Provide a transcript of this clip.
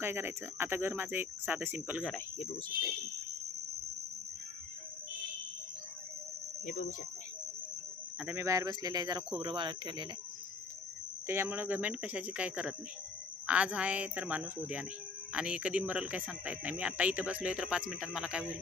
काय करायचं, आता घर माझं एक साधं सिंपल घर आहे, हे बघू शकताय तुम्ही, हे बघू शकताय. आता मी बाहेर बसलेलं आहे, जरा खोबरं वाळत ठेवलेलं आहे, त्याच्यामुळं गव्हर्मेंट कशाची काय करत नाही. आज आहे तर माणूस उद्या नाही, आणि कधी मरल काय सांगता येत नाही. मी आता इथं बसलो आहे तर 5 मिनिटात मला काय होईल.